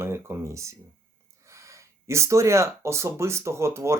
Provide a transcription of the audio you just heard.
Комісії. Історія особистого творчого.